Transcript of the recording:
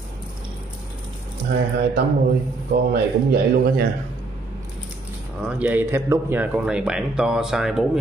2280, con này cũng vậy luôn cả nhà. Đó, dây thép đúc nha, con này bản to size.